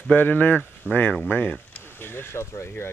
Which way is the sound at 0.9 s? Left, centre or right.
Right.